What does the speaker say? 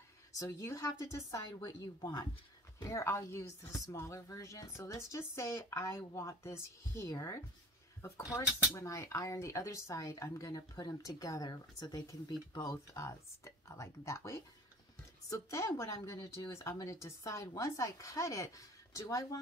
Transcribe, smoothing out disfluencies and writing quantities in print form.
So you have to decide what you want. Here, I'll use the smaller version. So let's just say I want this here. Of course, when I iron the other side, I'm going to put them together so they can be both like that way. So then what I'm going to do is I'm going to decide once I cut it, do I want